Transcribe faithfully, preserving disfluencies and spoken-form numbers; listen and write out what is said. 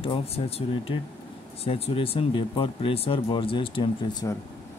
Of saturated saturation vapor pressure versus temperature.